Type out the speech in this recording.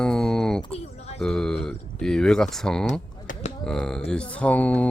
이 외곽성, 이 성.